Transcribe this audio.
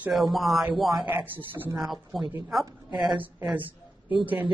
So my y-axis is now pointing up as intended.